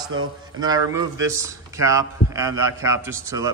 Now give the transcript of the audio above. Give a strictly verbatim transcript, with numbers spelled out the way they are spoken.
Though, and then I removed this cap and that cap just to let